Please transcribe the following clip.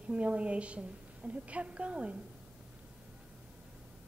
Humiliation and who kept going.